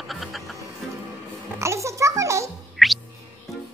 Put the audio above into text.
Alicia Chocolate.